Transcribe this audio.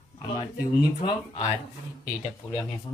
আমার ইউনিফর্ম আর এইটা পরে আমি এখন।